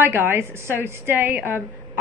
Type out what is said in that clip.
Hi guys, so today